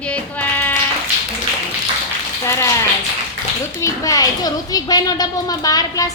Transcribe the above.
એકવાર. સરસ. ઋત્વિકભાઈ, જો ઋત્વિકભાઈનો ડબ્બોમાં 12.